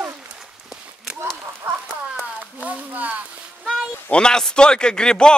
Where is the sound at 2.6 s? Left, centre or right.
Right.